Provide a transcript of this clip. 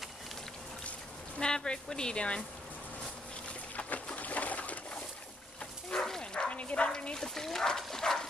Maverick, what are you doing? What are you doing? Trying to get underneath the pool?